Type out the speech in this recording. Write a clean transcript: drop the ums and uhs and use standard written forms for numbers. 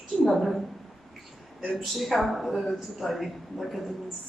Dzień dobry. Przyjechałam tutaj do Akademii.